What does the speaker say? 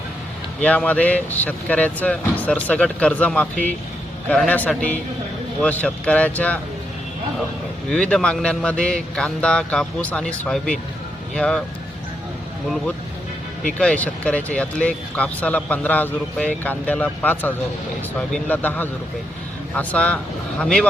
यामध्ये शेतकऱ्याचं सरसकट कर्जमाफी करण्यासाठी व शेतकऱ्याच्या विविध मागण्यांमध्ये कांदा, कापूस आणि सोयाबीन ह्या मूलभूत पिकं आहे शेतकऱ्याचे. यातले कापसाला 15,000 रुपये, कांद्याला 5,000 रुपये, सोयाबीनला 10,000 रुपये असा हमी.